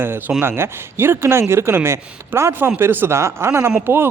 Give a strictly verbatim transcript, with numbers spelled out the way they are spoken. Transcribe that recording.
சொன்னாங்க. இருக்குன்னா இங்கே இருக்கணுமே. பிளாட்ஃபார்ம் பெருசு தான், ஆனால் நம்ம போக.